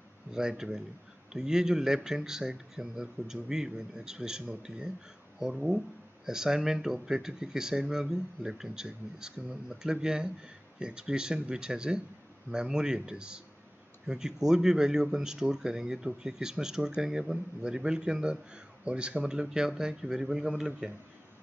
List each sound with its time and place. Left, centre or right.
0.3 s speech: centre